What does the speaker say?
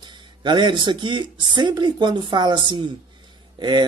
Galera, isso aqui, sempre quando fala assim,